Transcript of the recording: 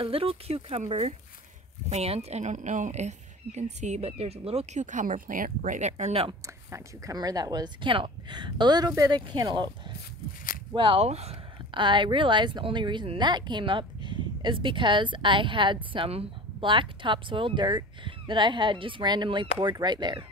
A little cucumber plant. I don't know if you can see, but there's a little cucumber plant right there. Or no, not cucumber, that was cantaloupe. A little bit of cantaloupe. Well, I realized the only reason that came up is because I had some black topsoil dirt that I had just randomly poured right there.